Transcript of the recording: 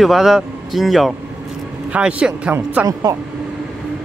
发车经由海线开往彰化。